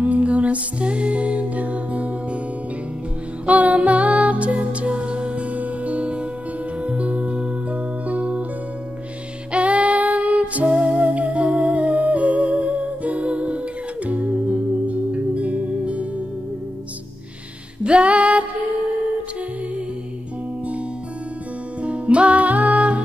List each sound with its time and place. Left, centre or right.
0.0 s music: right
3.4 s music: right
9.5 s music: right
17.8 s female singing: right
21.8 s music: right